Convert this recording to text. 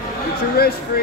Get your wrist free.